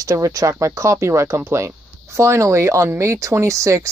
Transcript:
To retract my copyright complaint. Finally, on May 26,